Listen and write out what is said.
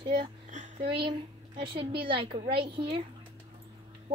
2, 3. It should be like right here.